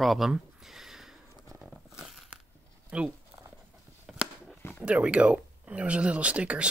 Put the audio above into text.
Problem. Oh, there we go. There was a little sticker.